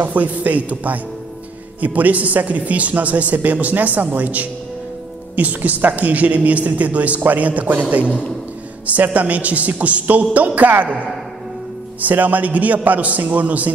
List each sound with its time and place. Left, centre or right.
0.0 s a man's voice: right
12.0 s speech: right